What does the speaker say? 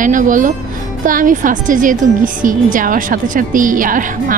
না বলো? তো আমি ফার্স্টে যেহেতু গেছি, যাওয়ার সাথে সাথেই আর